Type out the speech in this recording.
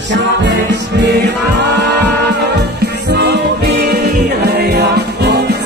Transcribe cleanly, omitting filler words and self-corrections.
Siadeczki ma, są bílé jak.